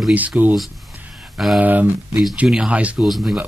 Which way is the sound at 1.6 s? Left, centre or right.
Right.